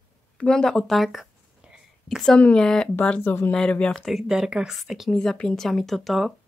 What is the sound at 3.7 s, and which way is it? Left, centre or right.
Speech, centre.